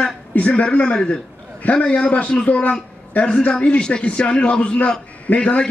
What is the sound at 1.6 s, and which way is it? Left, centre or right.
A man's voice, left.